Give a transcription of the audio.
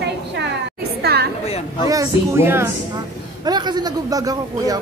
Siya. Krista. Ayan, si Kuya. Ayan, kasi nag-vlog ako, Kuya.